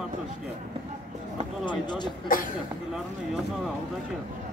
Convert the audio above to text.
Qilishga, mustaqil va ijodiy fikrlashga, fikrlarini yozma va og'zaki.